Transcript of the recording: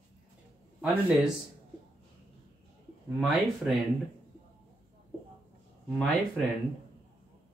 Unless my friend.